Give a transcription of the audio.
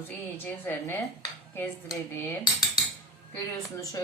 İyice üzerine gezdirelim. Görüyorsunuz şöyle.